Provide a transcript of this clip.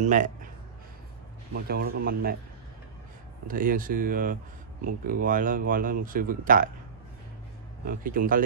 Mẽ, màu trầu rất là mạnh mẽ, thể hiện sự một gọi là một sự vững chãi khi chúng ta.